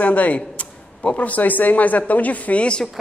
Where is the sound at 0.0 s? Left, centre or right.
Left.